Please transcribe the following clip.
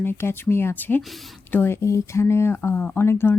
ক্যাচমি আছে। তো এইখানে অনেক ধরনের।